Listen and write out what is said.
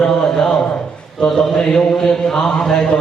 જાઓ તો તમને એવું કે કામ થાય તો.